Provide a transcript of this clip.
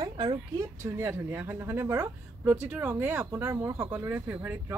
আৰু কি ধুনীয়া ধুনীয়া হয় নহয়নে বাৰু? প্ৰতিটো ৰঙেই আপোনাৰ মোৰ সকলোৰে ফেভাৰিট ৰং।